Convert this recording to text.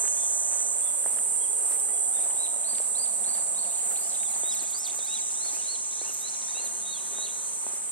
(no speech)